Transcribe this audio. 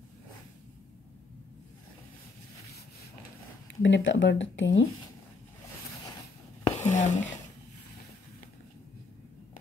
بنبدأ برضو التاني نعمل.